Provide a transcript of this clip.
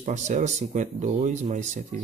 Parcelas, 52 mais 120.